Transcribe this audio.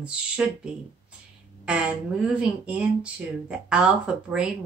Should be, and moving into the alpha brain.